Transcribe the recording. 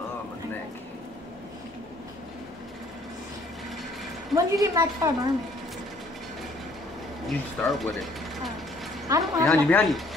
Oh, my neck. When did you get max 5 armor? You start with it. I don't have Behind you, behind you.